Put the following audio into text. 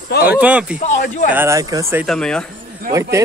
Ó o pump. Pode, ué. Caralho, cansei também, ó.